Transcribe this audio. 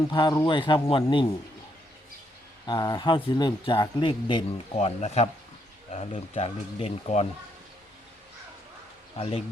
พารวยครับงวดนิ่ง เฮาจะเริ่มจากเลขเด่นก่อนนะครับ เริ่มจากเลขเด่นก่อน เลข